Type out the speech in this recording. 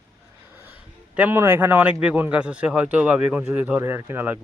তেমন এখানে অনেক বেগুন গাছ আছে, হয়তো বা বেগুন যদি ধরে আর কিনা লাগবে।